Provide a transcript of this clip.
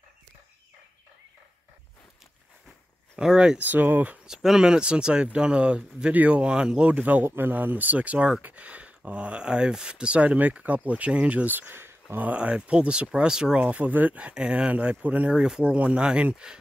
Alright, so it's been a minute since I've done a video on load development on the 6 ARC. I've decided to make a couple of changes. I've pulled the suppressor off of it and I put an Area 419.